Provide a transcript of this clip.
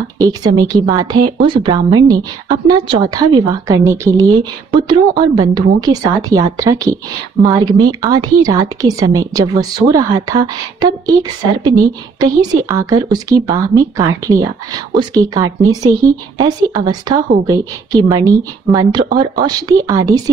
एक समय की बात है, उस ब्राह्मण ने अपना चौथा विवाह करने के लिए पुत्रों और बंधुओं के साथ यात्रा की। मार्ग में आधी रात के समय जब वह सो रहा था, तब एक सर्प ने कहीं से आकर उसकी बाह में काट लिया। उसके काटने से ही ऐसी अवस्था हो गई कि मणि, मंत्र और औषधि आदि से।